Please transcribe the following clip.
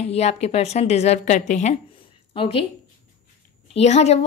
ये आपके person deserve करते हैं। ओके, यहाँ जब वो